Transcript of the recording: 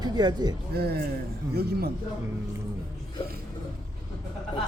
특이하지? 네, 여기만.